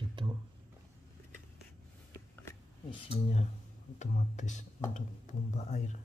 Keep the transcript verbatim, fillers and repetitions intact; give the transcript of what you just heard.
Itu isinya otomatis untuk pompa air.